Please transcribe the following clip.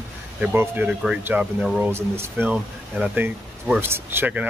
They both did a great job in their roles in this film, and I think it's worth checking out.